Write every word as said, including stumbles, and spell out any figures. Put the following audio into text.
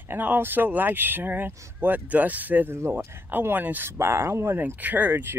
And I also like sharing what thus said the Lord. I want to inspire. I want to encourage you.